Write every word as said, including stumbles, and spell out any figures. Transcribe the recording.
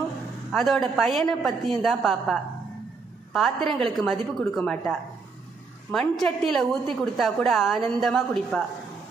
அதோட பயனை பற்றியும் தான் பாப்பா. பாத்திரங்களுக்கு மதிப்பு கொடுக்க மாட்டா. மண் சட்டியில் ஊற்றி கொடுத்தா கூட ஆனந்தமாக குடிப்பா.